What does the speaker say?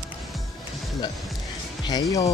Look. Hey y'all.